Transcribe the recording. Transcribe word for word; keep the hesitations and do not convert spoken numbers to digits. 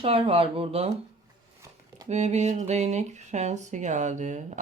Var burada. Ve bir değnek prensi geldi.